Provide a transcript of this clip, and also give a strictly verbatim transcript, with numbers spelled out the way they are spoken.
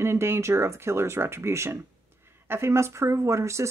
And in danger of the killer's retribution. Effie must prove what her sister